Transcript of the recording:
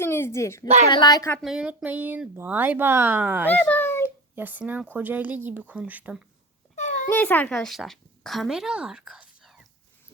Lütfen like atmayı unutmayın. Bye bye. Bye bye. Ya Sinan Kocaeli gibi konuştum. Neyse arkadaşlar. Kamera arkası.